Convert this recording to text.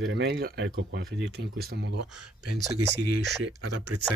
Vedere meglio, ecco qua, vedete, in questo modo penso che si riesce ad apprezzare.